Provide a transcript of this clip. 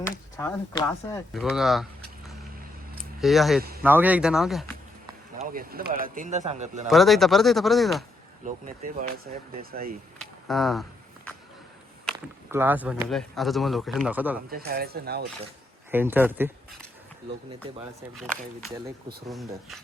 छान क्लास आहे. हे बघा, हे आहेत. नाव घ्या एकदा, नाव घ्या. नाव घेतलं बाळा, तीनदा सांगितलं नाव. परत एकदा, परत एकदा, परत एकदा. लोकनेते बाळासाहेब देसाई. हां, क्लास बनवलाय. आता तुम्हाला लोकेशन दाखवतो का? आमच्या शाळेचं नाव होतं ह्यांच्यावरती. लोकनेते बाळासाहेब देसाई विद्यालय, कुसरुंड.